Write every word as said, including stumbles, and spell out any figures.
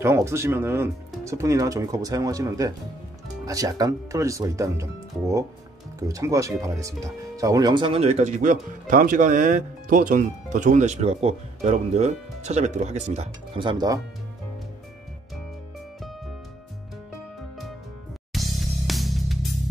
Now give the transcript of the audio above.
정 없으시면은 스푼이나 종이컵을 사용하시는데 맛이 약간 틀어질 수가 있다는 점 그거 그 참고하시기 바라겠습니다. 자, 오늘 영상은 여기까지고요. 다음 시간에 또 전 더 좋은 레시피를 갖고 여러분들 찾아뵙도록 하겠습니다. 감사합니다.